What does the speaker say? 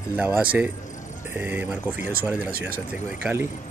La base Marco Fidel Suárez de la ciudad de Santiago de Cali.